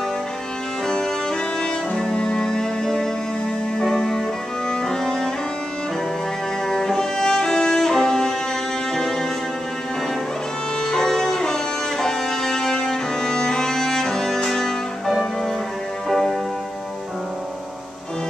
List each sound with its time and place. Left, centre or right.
1.6 s music: centre
4.6 s cello: centre
6.7 s music: centre
10.8 s music: centre